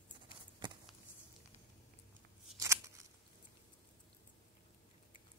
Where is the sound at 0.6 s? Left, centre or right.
Centre.